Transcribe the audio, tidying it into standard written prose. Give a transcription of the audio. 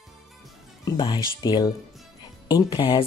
Beispiel: Im.